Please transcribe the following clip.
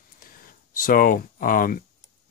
So